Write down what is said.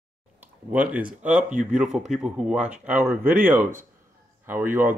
What is up, you beautiful people who watch our videos? How are you all